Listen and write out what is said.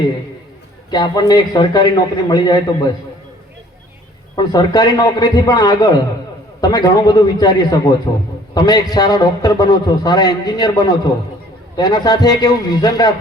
કે આપણને એક સરકારી નોકરી મળી જાય તો બસ. પણ સરકારી નોકરીથી પણ આગળ તમે ઘણું બધું વિચારી શકો છો. તમે એક સારા ડોક્ટર બનો છો, સારા એન્જિનિયર બનો છો, તો એના સાથે એક એવું વિઝન રાખો.